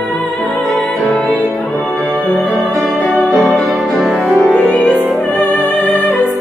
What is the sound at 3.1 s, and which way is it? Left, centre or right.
Music, centre.